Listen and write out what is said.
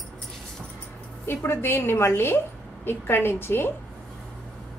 ఇప్పుడు దీన్ని మళ్ళీ ఇక్కడి నుంచి